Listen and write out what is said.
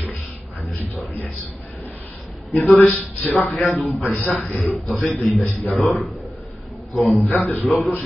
Años y todavía es. Y entonces se va creando un paisaje docente e investigador con grandes logros.